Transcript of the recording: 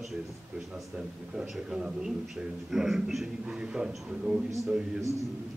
Jest ktoś następny, kto czeka na to, żeby przejąć władzę. To się nigdy nie kończy. To koło historii jest.